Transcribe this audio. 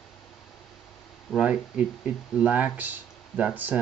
right? It lacks that